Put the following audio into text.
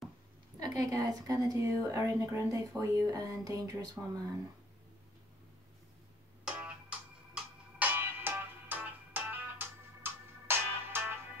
Okay guys, I'm gonna do Ariana Grande for you and Dangerous Woman.